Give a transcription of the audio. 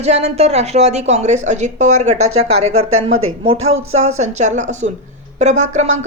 विजयानंतर राष्ट्रवादी काँग्रेस अजित पवार गटाच्या कार्यकर्त्यांमध्ये मोठा उत्साह संचारला असून प्रभाग क्रमांक.